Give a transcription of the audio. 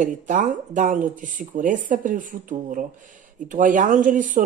Verità, dandoti sicurezza per il futuro. I tuoi angeli sono